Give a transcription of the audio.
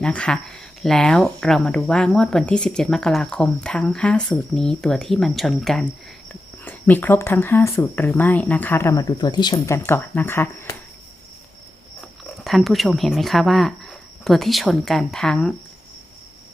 นะคะ แล้วเรามาดูว่างวดวันที่ 17 มกราคมทั้ง 5 สูตรนี้ตัวที่มันชนกัน มีครบทั้ง 5 สูตรหรือไม่นะคะ เรามาดูตัวที่ชนกันก่อนนะคะ ท่านผู้ชมเห็นไหมคะว่า ตัวที่ชนกันทั้ง